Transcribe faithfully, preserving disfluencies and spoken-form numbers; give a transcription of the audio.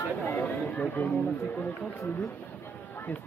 On a fait connaissance tous les deux.